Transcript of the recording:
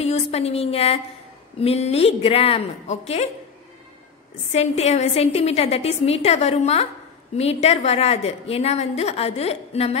Use பண்ணுவீங்க? Milligram. Okay, centimetre, that is metre வருமா? Metre வராது. ஏன்னா வந்து அது நம்ம